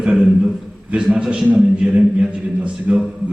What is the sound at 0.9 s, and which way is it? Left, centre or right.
A man's voice, centre.